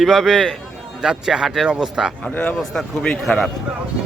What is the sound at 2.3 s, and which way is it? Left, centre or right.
Speech, left.